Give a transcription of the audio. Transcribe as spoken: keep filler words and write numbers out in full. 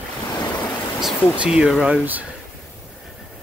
It's forty euros.